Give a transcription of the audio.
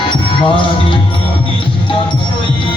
বাণী।